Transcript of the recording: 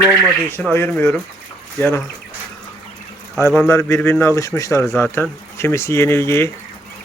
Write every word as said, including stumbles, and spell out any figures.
Olmadığı için ayırmıyorum. Yani hayvanlar birbirine alışmışlar zaten. Kimisi yenilgiyi.